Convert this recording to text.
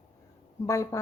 Bal.